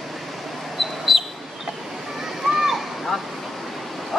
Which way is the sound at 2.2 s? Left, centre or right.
Centre.